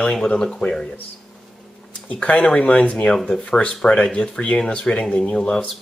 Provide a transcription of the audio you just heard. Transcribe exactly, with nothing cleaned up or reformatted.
Dealing with an Aquarius. It kind of reminds me of the first spread I did for you in this reading, the New Love.